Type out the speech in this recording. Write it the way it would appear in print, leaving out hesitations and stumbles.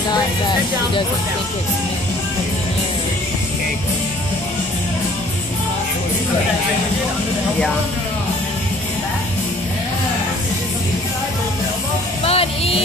Not that she doesn't think it's me. Yeah. Come on, E.